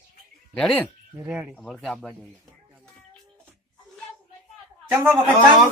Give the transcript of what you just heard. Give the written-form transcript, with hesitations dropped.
Ready? Ready. વળતે આપવા જોઈએ. ચંપા વખત.